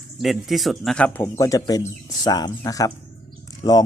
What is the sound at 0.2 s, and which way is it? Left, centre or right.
Speech, centre.